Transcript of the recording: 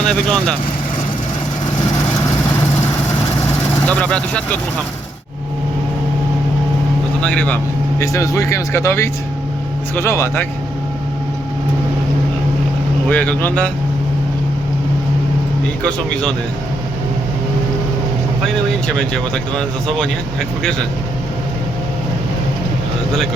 Wygląda. Dobra, bratu, siatkę odmucham. No to nagrywamy. Jestem z wujkiem z Katowic. Z Chorzowa, tak? Wujek ogląda. I koszą bizony. Fajne ujęcie będzie, bo tak dwa za sobą, nie? Jak w pokerze. Ale daleko.